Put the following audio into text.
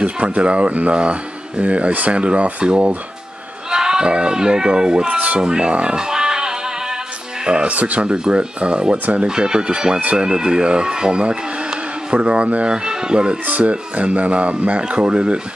Just printed out, and I sanded off the old logo with some 600 grit wet sanding paper. Just wet sanded the whole neck, put it on there, let it sit, and then matte coated it.